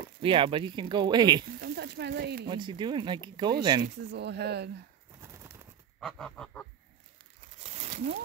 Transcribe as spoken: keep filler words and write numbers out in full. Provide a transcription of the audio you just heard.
Yeah, but he can go away. Don't touch my lady. What's he doing? Like, go then. He Shakes his little head. No.